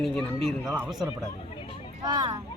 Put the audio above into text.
நீங்கள் நம்பி இருந்தாலும் அவசரப்படாதீங்க.